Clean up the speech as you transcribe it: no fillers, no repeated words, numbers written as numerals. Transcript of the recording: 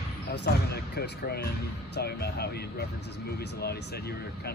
I was talking to Coach Cronin, talking about how he references movies a lot. He said you were kind